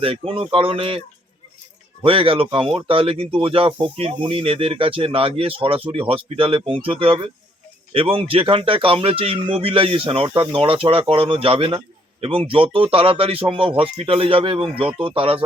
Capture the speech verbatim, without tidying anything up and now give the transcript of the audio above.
দেয়, কোনো কারণে হয়ে গেল কামড়, তাহলে কিন্তু ওঝা, ফকির, গুণিন এদের কাছে না গিয়ে সরাসরি হসপিটালে পৌঁছতে হবে এবং যেখানটায় কামড়েছে ইমোবিলাইজেশন, অর্থাৎ নড়াচড়া করানো যাবে না এবং যত তাড়াতাড়ি সম্ভব হসপিটালে যাবে এবং যত তাড়াতাড়ি।